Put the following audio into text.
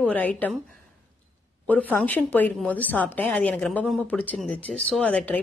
ஒரு ஐட்டம் ஒரு ஃபங்க்ஷன் போயிருக்கும் போது சாப்பிட்டேன். அது எனக்கு ரொம்ப ரொம்ப பிடிச்சிருந்துச்சு. ஸோ அதை ட்ரை.